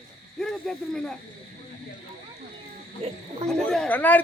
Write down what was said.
இருக்கு தேத்துருமீன. கண்ணாடி.